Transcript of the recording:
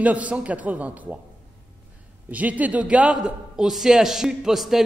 1983. J'étais de garde au CHU Postel.